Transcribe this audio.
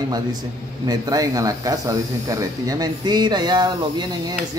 Dice, me traen a la casa, dicen carretilla. Mentira, ya lo vienen es.